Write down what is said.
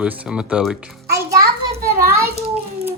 Дивися, метеликів. А я вибираю.